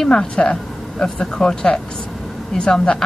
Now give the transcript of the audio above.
Matter of the cortex is on the